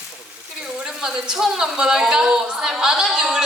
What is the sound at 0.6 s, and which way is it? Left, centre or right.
Speech, centre.